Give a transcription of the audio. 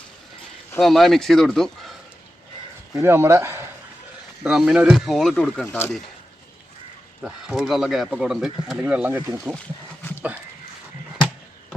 അപ്പോൾ നന്നായി മിക്സ് ചെയ്ത് കൊടുത്തു. ഇനി നമ്മുടെ ഡ്രമ്മിനൊരു ഹോളിട്ട് കൊടുക്കണം കേട്ടോ. ആദ്യം ഹോളിലുള്ള ഗ്യാപ്പൊക്കെ ഉണ്ട്, അല്ലെങ്കിൽ വെള്ളം കെട്ടി നിൽക്കും.